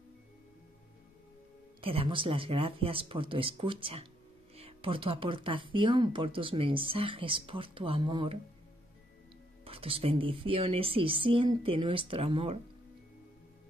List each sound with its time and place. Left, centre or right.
1.8 s speech: centre
9.7 s speech: right